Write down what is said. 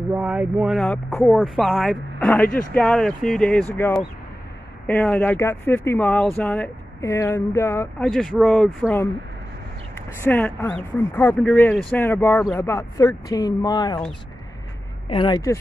Ride OneUp Core 5. I just got it a few days ago, and I got 50 miles on it, and I just rode from Carpinteria to Santa Barbara, about 13 miles, and I just